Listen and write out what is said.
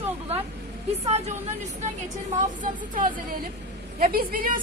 Oldular. Biz sadece onların üstünden geçelim, hafızamızı tazeleyelim. Ya biz biliyoruz.